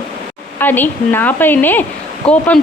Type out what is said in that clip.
అని నాపైనే కోపం.